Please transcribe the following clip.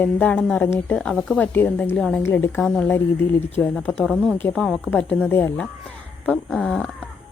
എന്താണെന്നറിഞ്ഞിട്ട് അവൾക്ക് പറ്റിയത് എന്തെങ്കിലും ആണെങ്കിൽ എടുക്കാമെന്നുള്ള രീതിയിലിരിക്കുമായിരുന്നു. അപ്പോൾ തുറന്നു നോക്കിയപ്പോൾ അവൾക്ക് പറ്റുന്നതേ അല്ല. അപ്പം.